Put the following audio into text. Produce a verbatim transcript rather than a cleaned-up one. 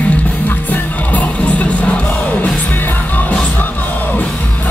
A chcem holku s državou, s prijatou ozdobou.